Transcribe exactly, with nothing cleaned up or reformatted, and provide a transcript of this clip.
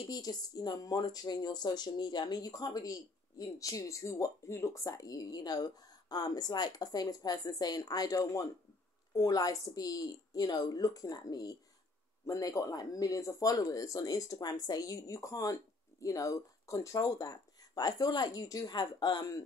Maybe just, you know, monitoring your social media. I mean, you can't really you know, choose who what who looks at you, you know. Um, it's like a famous person saying, I don't want all eyes to be, you know, looking at me, when they got like millions of followers on Instagram. Say you, you can't, you know, control that. But I feel like you do have um.